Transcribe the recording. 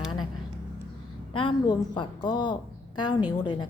นะคะ ด้ามรวมฝักก็ 9 นิ้วเลยนะ